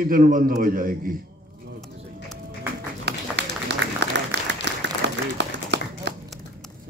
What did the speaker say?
दिन बंद हो जाएगी।